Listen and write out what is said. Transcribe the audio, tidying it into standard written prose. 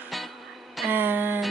And